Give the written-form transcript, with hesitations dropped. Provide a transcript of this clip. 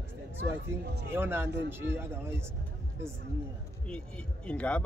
So I think yeyona nto nje, otherwise ezinye. Ingaba.